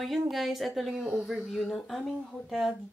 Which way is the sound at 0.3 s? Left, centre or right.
Centre.